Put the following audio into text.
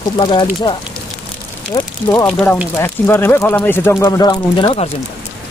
खुब लगाइहालिछ। लो अब डराउने भयो, ह्याक्सिङ गर्ने भयो खोलामा, यसो जङ्गलमा डराउनु हुँदैन हो खर्सेङ।